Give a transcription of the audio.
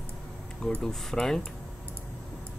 Go to front.